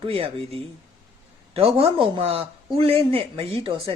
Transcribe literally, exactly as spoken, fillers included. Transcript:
တွေ့ရပေသည်။ဒေါ်ကွမ်းမုံမှာဦးလေးနှင့်မရီးတော်စပ်။